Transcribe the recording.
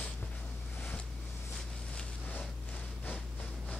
(no speech)